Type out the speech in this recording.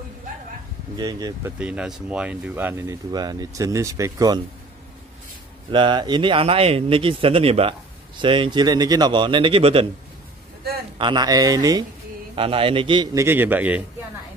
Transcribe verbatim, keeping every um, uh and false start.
Nggih nggih betina semua indukan ini dua ini jenis pegon. Lah ini anake niki sedanten nggih, Mbak? Sing cilik niki napa? Nek niki mboten? Mboten. Anake ini, anake niki niki nggih, Mbak nggih. Iki anake.